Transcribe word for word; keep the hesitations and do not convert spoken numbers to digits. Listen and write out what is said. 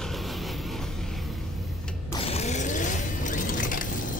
(no speech)